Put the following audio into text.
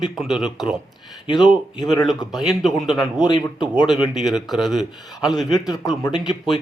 கொண்டிருக்கிறோம். ஏதோ இவர்களுக்கு பயந்து கொண்டு நான் ஊரை விட்டு ஓட வேண்டியிருக்கிறது, அல்லது வீட்டிற்குள் முடங்கி போய்.